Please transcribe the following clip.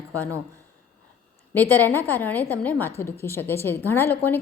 નાખવાનો, નહીંતર એના કારણે તમને માથું દુખી શકે છે. ઘણા લોકોને.